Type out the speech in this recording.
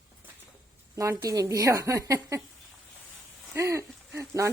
นอนกินอย่างเดียว นอน